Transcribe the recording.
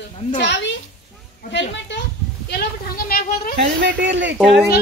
ಚಾವಿ, ಹೆಲ್ಮೆಟ್ ಎಲ್ಲ ಬಿಟ್ಟು ಹಂಗ ಮ್ಯಾಗ ಹೋದ್ರ. ಹೆಲ್ಮೆಟ್ ಇರ್ಲಿ.